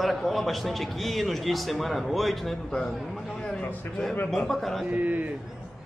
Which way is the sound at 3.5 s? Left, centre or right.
Centre.